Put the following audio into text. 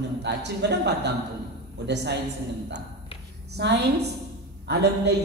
እንምጣ። እችን በደንብ አዳምጡልኝ። ወደ ሳይንስ እንምጣ። ሳይንስ ዓለም ላይ